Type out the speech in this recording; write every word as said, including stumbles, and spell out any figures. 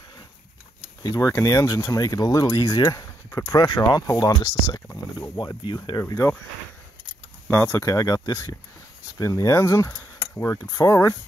He's working the engine to make it a little easier. You put pressure on. Hold on just a second. I'm gonna do a wide view. There we go. No, it's okay. I got this here. Spin the engine, work it forward.